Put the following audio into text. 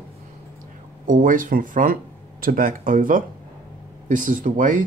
Always from front to back over. This is the way